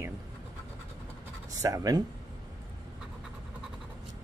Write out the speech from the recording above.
7.